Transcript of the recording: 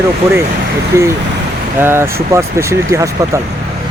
ওপরে একটি super speciality হাসপাতাল।